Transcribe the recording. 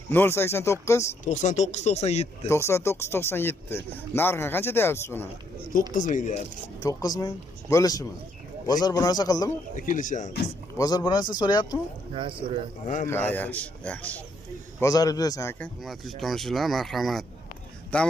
089 99 97. 99 97. Narxi qancha deyapsiz buni? 9000 deyapmiz. 9000 bo'lishimi? Bozor bir narsa qildimi? Kelishamiz. Bozor bir narsa so'rayaptimi? Ha, so'rayapti. Ha, yaxshi, yaxshi. Bozoringiz bersin aka. Hurmatli tomoshabinlar, marhamat.